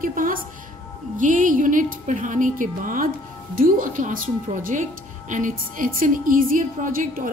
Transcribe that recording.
के पास। ये यूनिट पढ़ाने के बाद do a classroom project and it's an easier project और।